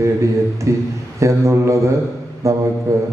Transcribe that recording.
തേടിയെത്തി എന്നുള്ളത് നമുക്ക്.